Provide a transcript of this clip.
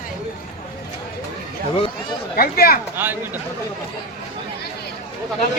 हे बघ.